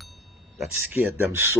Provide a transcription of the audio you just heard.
That scared them so.